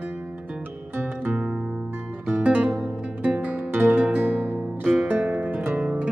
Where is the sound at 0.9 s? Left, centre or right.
Right.